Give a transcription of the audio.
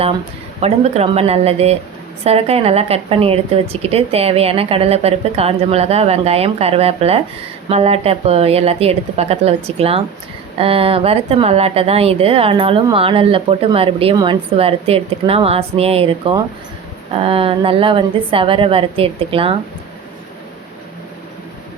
உடம்புக்கு ரொம்ப நல்லது. சொரக்காயை நல்லா கட் பண்ணி எடுத்து வச்சுக்கிட்டு தேவையான கடலைப்பருப்பு, காஞ்ச மிளகா, வெங்காயம், கருவேப்பிலை, மல்லாட்டை இப்போ எல்லாத்தையும் எடுத்து பக்கத்தில் வச்சுக்கலாம். வறுத்த மல்லாட்டை தான் இது. ஆனாலும் வாணலில் போட்டு மறுபடியும் ஒன்ஸ் வறுத்து எடுத்துக்கினா வாசனையாக இருக்கும். நல்லா வந்து செவர வறுத்து எடுத்துக்கலாம்.